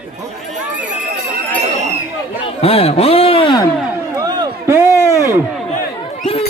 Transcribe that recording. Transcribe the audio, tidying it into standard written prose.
হ্যাঁ, 1 2 3।